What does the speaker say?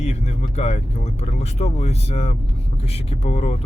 Не вмикають, коли перелаштовуються показчики повороту.